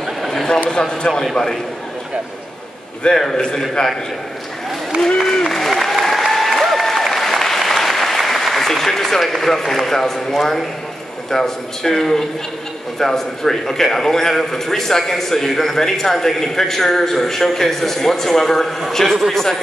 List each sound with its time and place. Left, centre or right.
0.3 s a sound: centre
0.7 s a man's voice: centre
3.0 s a man's voice: left
5.0 s applause: centre
8.3 s a man's voice: centre